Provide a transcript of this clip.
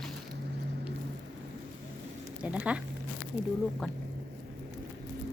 เดี๋ยวนะคะ ให้ดูลูกก่อน